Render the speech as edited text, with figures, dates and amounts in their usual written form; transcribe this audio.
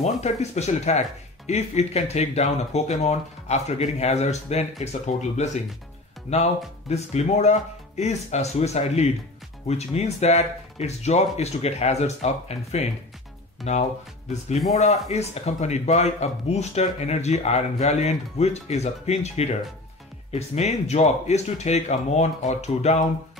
130 special attack, if it can take down a Pokemon after getting hazards, then it's a total blessing. Now, this Glimmora is a suicide lead, which means that its job is to get hazards up and faint. Now, this Glimmora is accompanied by a Booster Energy Iron Valiant, which is a pinch hitter. Its main job is to take a Mon or two down.